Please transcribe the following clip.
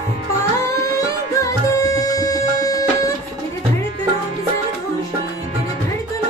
पाएगा दिल। तेरे धड़कनों की सरगोशी, तेरे धड़कनों।